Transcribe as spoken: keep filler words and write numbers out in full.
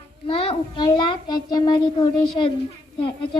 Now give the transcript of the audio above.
मग उकळला, त्याच्यामध्ये थोडेसे त्याच्या.